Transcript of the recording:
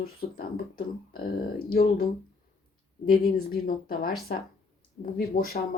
Huzursuzluktan bıktım, yoruldum dediğiniz bir nokta varsa bu bir boşalma.